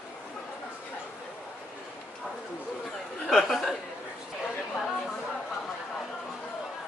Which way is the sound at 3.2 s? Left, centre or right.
Centre.